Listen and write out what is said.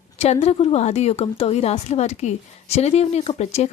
చంద్రగురు ఆదియోగంతో ఈ రాశుల వారికి శనిదేవుని యొక్క ప్రత్యేక